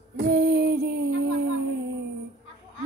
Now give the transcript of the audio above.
Lady.